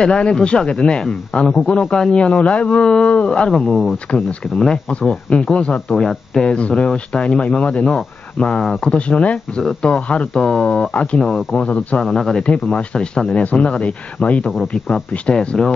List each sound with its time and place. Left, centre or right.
0.0 s speech: left
5.3 s speech: left
5.9 s speech: centre
6.4 s speech: left
8.9 s speech: left
10.3 s speech: centre
10.7 s speech: left
11.1 s speech: centre
11.5 s speech: left
12.0 s speech: centre
12.4 s speech: left